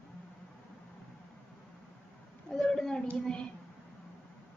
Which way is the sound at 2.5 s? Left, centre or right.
Centre.